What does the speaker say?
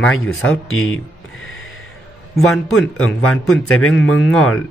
မႃးယူႇသဝ်းတီႈ ဝၢၼ်ႈပိုၼ်ႉ ဢိူင်ႇဝၢၼ်ႈပိုၼ်ႉ ၸႄႈဝဵင်းမိူင်းငေႃႉ